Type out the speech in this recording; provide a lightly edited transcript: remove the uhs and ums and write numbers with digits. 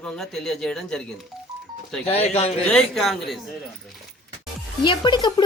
తెలియజేయడం జరిగింది. జై కాంగ్రెస్. ఎప్పటికప్పుడు.